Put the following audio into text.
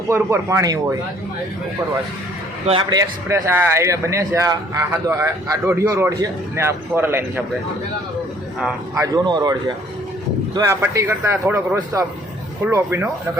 ઉપર ઉપર પાણી હોય ઉપરવાસ. તો આપણે એક્સપ્રેસ આ હાઈવે બને છે. આ હાદો આ દોઢિયો રોડ છે ને આ ફોર લાઈન છે આપણે. હા, આ જૂનો રોડ છે. તો આ પટ્ટી કરતાં થોડોક રસ્તો ખુલ્લો પીનો.